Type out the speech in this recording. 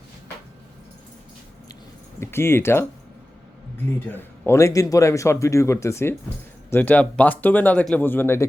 কি এটা? গ্লিটার। অনেকদিন পরে আমি শর্ট ভিডিও করতেছি, যেটা বাস্তবে না দেখলে বুঝবেন না এটা।